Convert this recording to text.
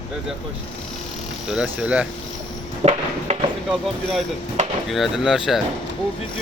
Biraz yaklaş. Söyle söyle. Ersin Kalfam günaydın. Günaydınlar şef. Bu video.